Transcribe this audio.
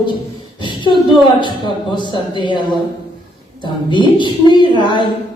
Що дочка посадила, там вічний рай.